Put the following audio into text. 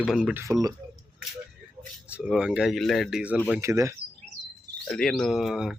ಬಂದ್ಬಿಟ್ಟು full. So ಹಂಗಾಗಿ ಇಲ್ಲೇ ಡೀಸೆಲ್ ಬಂಕ್ ಇದೆ. ಅದೇನು.